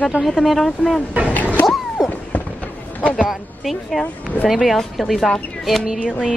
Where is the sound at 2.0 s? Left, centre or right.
Centre.